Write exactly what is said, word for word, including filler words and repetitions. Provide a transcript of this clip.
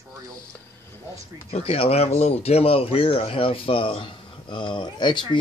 Okay, I'll have a little demo here. I have uh, uh, X B.